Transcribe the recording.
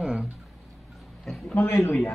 Tikman mo yung luya.